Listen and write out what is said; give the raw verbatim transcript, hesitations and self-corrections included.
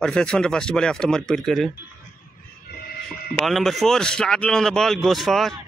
அவர் face பண்ணுற first Bale of the mark போயிருக்காரு. பால் number four ஸ்லாட்டில் வந்த பால் கோஸ் ஃபார்.